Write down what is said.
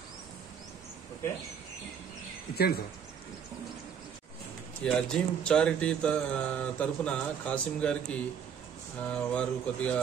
Okay, ఇచ్చేయండి sir. ఈ Azeem charity తరఫున కాసిం గారికి వారు కొద్దిగా.